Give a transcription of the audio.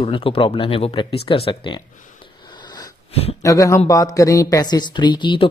Students को problem है वो प्रैक्टिस कर सकते हैं। अगर हम बात करें पैसेज 3 की, तो।